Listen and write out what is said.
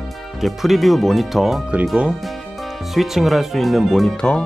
이게 프리뷰 모니터, 그리고 스위칭을 할 수 있는 모니터,